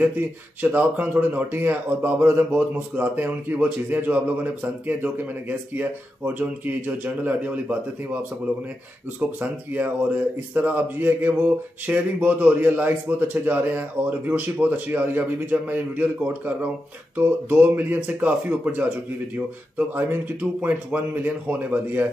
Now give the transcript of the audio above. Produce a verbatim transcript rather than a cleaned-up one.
थी। शादाब खान थोड़े नोटी हैं और बाबर आजम बहुत मुस्कुराते हैं। उनकी वो चीज़ें हैं जो आप लोगों ने पसंद की हैं, जो कि मैंने गेस किया है, और जो उनकी जो जनरल आइडिया वाली बातें थी वो आप सब लोगों ने उसको पसंद किया है। और इस तरह अब ये है कि वो शेयरिंग बहुत हो रही है, लाइक्स बहुत अच्छे जा रहे हैं और व्यूअरशिप बहुत अच्छी आ रही है। अभी भी जब मैं ये वीडियो रिकॉर्ड कर रहा हूँ तो दो मिलियन से काफ़ी ऊपर जा चुकी है वीडियो, तो I mean कि two point one million होने वाली है।